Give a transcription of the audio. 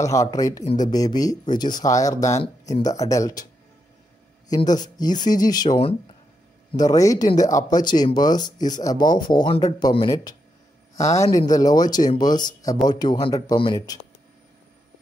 Heart rate in the baby, which is higher than in the adult. In the ECG shown, the rate in the upper chambers is above 400 per minute and in the lower chambers above 200 per minute.